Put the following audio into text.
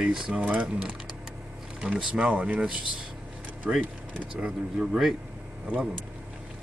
Taste and all that, and the smell. I mean, that's just great. They're great. I love them.